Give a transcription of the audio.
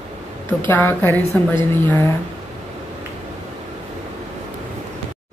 तो क्या करें समझ नहीं आ रहा।